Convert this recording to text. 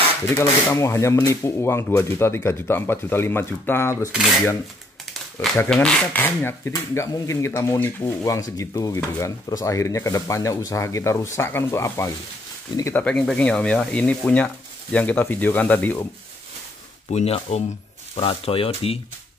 Jadi kalau kita mau hanya menipu uang 2 juta, 3 juta, 4 juta, 5 juta, terus kemudian dagangan kita banyak, jadi nggak mungkin kita mau nipu uang segitu gitu kan. Terus akhirnya kedepannya usaha kita rusak kan untuk apa gitu. Ini kita packing-packing ya Om ya. Ini punya yang kita videokan tadi Om, punya Om Pracoyo di